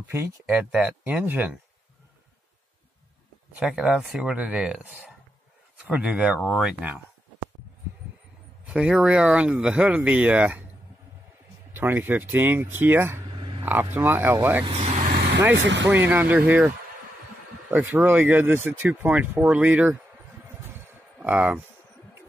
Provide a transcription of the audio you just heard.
Peek at that engine. Check it out, see what it is. Let's go do that right now. So here we are under the hood of the 2015 Kia Optima LX. Nice and clean under here. Looks really good. This is a 2.4 liter.